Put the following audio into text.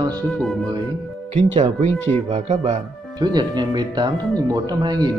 Sứ phụ mới. Kính chào quý anh chị và các bạn. Chủ nhật ngày 18 tháng 11 năm.